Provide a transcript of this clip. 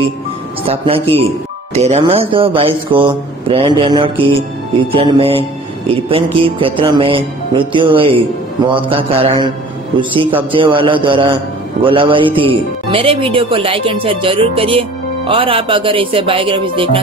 स्थापना की। 13 मार्च 2022 को ब्रायन रेनॉल्ड की यूक्रेन में इरपिन की क्षेत्र में मृत्यु हो गई। मौत का कारण रूसी कब्जे वालों द्वारा गोलाबारी थी। मेरे वीडियो को like and share जरूर करिए और आप अगर ऐसे बायोग्राफीज देखना।